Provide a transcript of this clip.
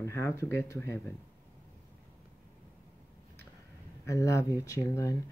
On how to get to heaven. I love you, children.